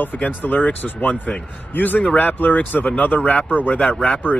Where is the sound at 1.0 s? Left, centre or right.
Left.